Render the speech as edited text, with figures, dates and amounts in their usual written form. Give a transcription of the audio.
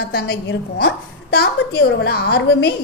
தாங்க இருக்கும். தாம்பத்திய உறவுல ஆர்வமே